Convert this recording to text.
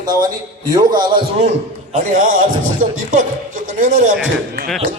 नावाने योग आला जुळून आणि हा RCCचा दीपक जो कन्व्हेनर आहे आमचे.